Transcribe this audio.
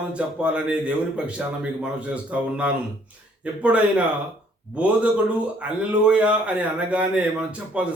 చెప్పాలని దేవుని పక్షాన మీకు మనం చేస్తూ ఉన్నాను. ఎప్పుడైనా బోధకుడు హల్లెలూయా అని అనగానే మనం చెప్పాల్సిన.